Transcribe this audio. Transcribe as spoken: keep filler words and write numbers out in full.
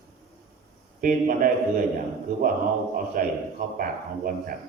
ปิดมันได้คืออย่างคือว่าเราเอาใส่เข้าปากของวันสั่ง